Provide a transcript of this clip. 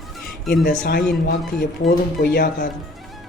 இந்த சாயின் வாக்கு எப்போதும் பொய்யாகாது.